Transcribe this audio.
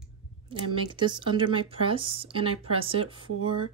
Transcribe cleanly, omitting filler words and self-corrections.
I make this under my press and I press it for